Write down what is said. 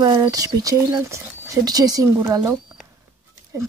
Vă arăt și pe ceilalți. Se duce singur la loc.